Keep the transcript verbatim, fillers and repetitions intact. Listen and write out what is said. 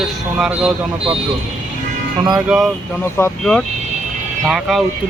Sonargaon Janapath road, Sonargaon Janapath road, Dhaka Uttar.